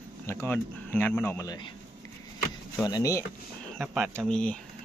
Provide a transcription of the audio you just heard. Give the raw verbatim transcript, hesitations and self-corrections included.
แล้วก็งัดมันออกมาเลย ส่วนอันนี้หน้าปัดจะมี